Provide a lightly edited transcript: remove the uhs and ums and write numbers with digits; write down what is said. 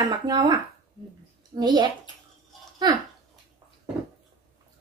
Mặt nho quá. Nghĩ vậy ha.